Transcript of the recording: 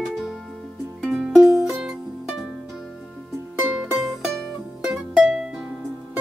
(no speech)